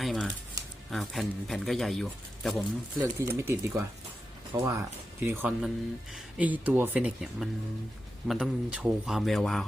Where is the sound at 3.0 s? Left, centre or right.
Centre.